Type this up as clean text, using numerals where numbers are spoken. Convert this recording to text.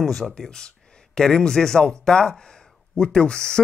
Ó Deus. Queremos exaltar o teu